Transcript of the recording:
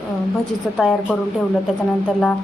भजीचं तयार करून ठेवलं. त्याच्यानंतरला.